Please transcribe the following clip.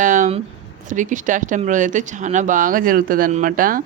శ్రీకృష్ణాష్టమి రోజు అయితే చాలా బాగా జరుగుతుంది అనమాట.